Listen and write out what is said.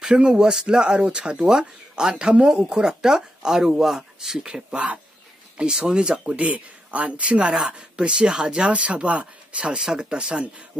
Pringo ua sila aro chadoa, an·tamo uko rata aro ua sekrepa. Isolni jakode an·chingara bilsi 1000-ba salsa gitasan.